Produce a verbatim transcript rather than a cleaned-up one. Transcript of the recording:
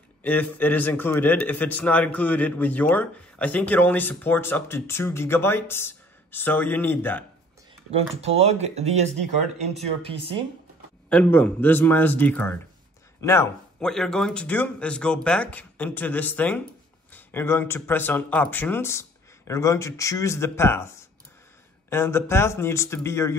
if it is included. If it's not included with your, I think it only supports up to two gigabytes, so you need that. You're going to plug the S D card into your P C, and boom, this is my S D card. Now, what you're going to do is go back into this thing. You're going to press on options. You're going to choose the path. And the path needs to be your